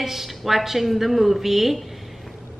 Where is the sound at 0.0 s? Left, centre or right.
Centre.